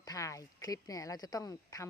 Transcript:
ถ่ายคลิปเนี่ยเราจะต้องทำ